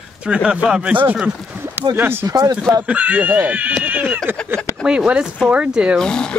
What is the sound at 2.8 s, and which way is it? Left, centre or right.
Speech, centre.